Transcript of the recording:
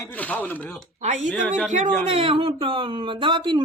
ભાવ નંબર. હા, ઈ તમે ખેડૂતને હું દવા પીને.